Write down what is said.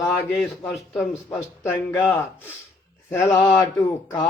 అలాగే స్పష్టంగా సెలాటు.